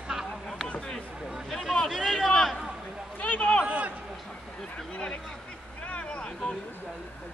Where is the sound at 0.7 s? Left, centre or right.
Centre.